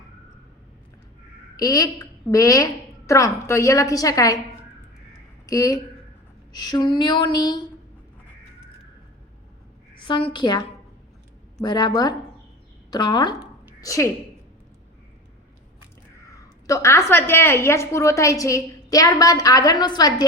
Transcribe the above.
1, 2, 3. તો અહીંયા લખી શકાય કે શૂન્યોની સંખ્યા બરાબર 3 છે. તો આ સ્વાધ્યાય અહીંયા જ પૂરો થાય છે. ત્યારબાદ આગળનો સ્વાધ્યાય.